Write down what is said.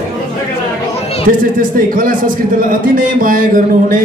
त्यस्तै त्यस्तै कला संस्कृतिलाई अति नै माया गर्नुहुने।